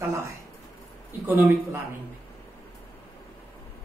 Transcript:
कला है economic planning में।